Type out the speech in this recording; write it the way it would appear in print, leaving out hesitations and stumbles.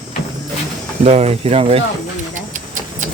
ໂດຍ ພີ່ນ້ອງເອີຍ.